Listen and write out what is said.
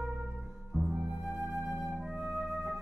(no speech)